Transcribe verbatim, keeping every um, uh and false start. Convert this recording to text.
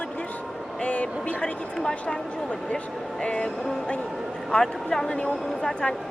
Olabilir. E, bu bir hareketin başlangıcı olabilir. E, bunun hani arka planda ne olduğunu zaten.